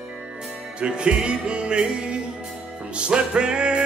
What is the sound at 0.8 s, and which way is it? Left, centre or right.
Music, right.